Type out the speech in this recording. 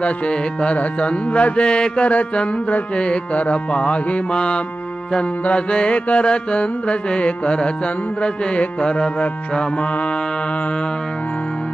Chandrashekhar Chandrashekhar Chandrashekhar ಪಾಹಿ ಮಾಂ. ಚಂದ್ರಶೇಖರ ಚಂದ್ರಶೇಖರ ಚಂದ್ರಶೇಖರ ರಕ್ಷ ಮಾಂ.